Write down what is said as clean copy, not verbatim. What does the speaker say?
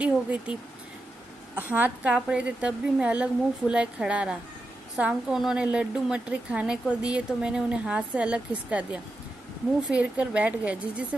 हो गई थी, हाथ कांप रहे थे, तब भी मैं अलग मुंह फुलाए खड़ा रहा। शाम को उन्होंने लड्डू मटरी खाने को दिए तो मैंने उन्हें हाथ से अलग खिसका दिया, मुंह फेर कर बैठ गया। जीजी से।